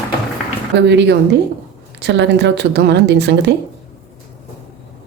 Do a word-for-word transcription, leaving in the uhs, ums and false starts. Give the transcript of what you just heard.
బాగా వేడిగా ఉంది. చల్లారిన తర్వాత చూద్దాం మనం దీని సంగతి.